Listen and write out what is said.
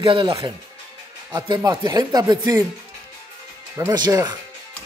אגלה לכם. אתם מרתיחים את הביצים במשך